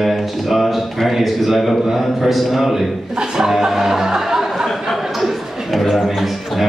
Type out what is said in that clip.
Which is odd. Apparently it's because I have a bad personality. Whatever that means.